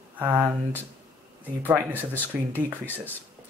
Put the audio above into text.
and the brightness of the screen decreases.